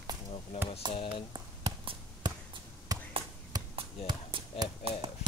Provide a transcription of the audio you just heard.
Pernafasan. Ya, F F.